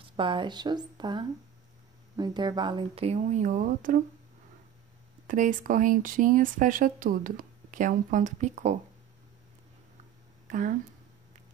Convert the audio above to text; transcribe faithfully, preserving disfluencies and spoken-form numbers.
Baixos, tá? No intervalo entre um e outro, três correntinhas, fecha tudo, que é um ponto picô, tá?